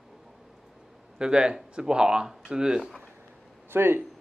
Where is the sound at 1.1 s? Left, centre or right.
Centre.